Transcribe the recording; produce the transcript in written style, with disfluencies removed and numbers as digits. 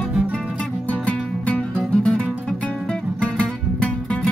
(no speech)